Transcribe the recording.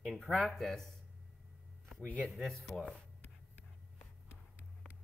In practice, we get this flow.